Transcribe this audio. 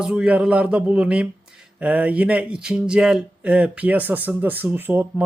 Uyarılarda bulunayım. Yine ikinci el piyasasında sıvı soğutma